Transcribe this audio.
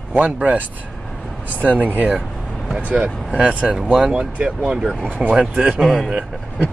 One breast standing here. That's it. That's it. One tit wonder. One tit wonder.